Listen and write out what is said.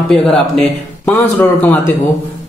पे अगर आपने $500 कमाते हो।